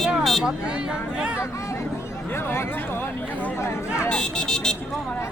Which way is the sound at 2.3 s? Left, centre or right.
Left.